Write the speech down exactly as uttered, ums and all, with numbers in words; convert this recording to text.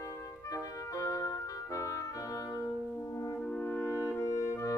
(no speech)